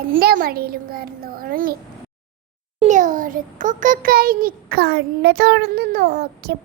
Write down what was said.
എന്റെ മടിയിലും കിടന്ന് ഉറങ്ങി. പിന്നെ ഉറക്കമൊക്കെ കഴിഞ്ഞ് കണ്ണ് തുറന്ന് നോക്കിയപ്പോൾ.